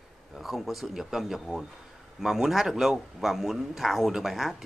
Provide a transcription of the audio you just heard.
Không có sự nhập tâm nhập hồn. Mà muốn hát được lâu và muốn thả hồn được bài hát.